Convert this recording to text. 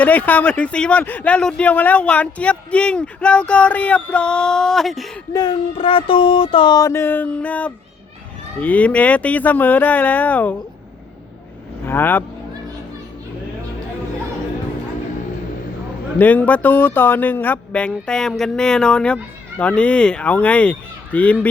ได้ข้ามมาถึงซีบอลและหลุดเดียวมาแล้วหวานเจี๊ยบยิงแล้วก็เรียบร้อย1-1นะครับ ทีม A ตีเสมอได้แล้ว ครับ1-1ครับ แบ่งแต้มกันแน่นอนครับ ตอนนี้เอาไงทีม B